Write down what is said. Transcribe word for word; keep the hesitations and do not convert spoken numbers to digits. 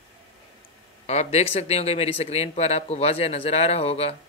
आप देख सकते हो कि मेरी स्क्रीन पर आपको वाज़ेह नज़र आ रहा होगा।